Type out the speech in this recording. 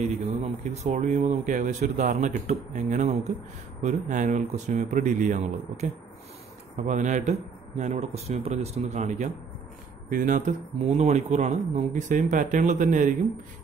ഇരിക്കുന്നത്. നമുക്കിത് സോൾവ് ചെയ്യുമ്പോൾ നമുക്ക് ഏകദേശം ഒരു ധാരണ കിട്ടും എങ്ങനെ നമുക്ക് ഒരു annual question paper deal ചെയ്യാന്നുള്ളത്. ഓക്കെ, അപ്പോൾ അതിനായിട്ട് ഞാനിവിടെ question paper just ഒന്ന് കാണിക്കാം. അപ്പോൾ ഇതിനകത്ത് 3 മണിക്കൂറാണ്. നമുക്ക് ഈ സെയിം പാറ്റേണിൽ തന്നെ ആയിരിക്കും.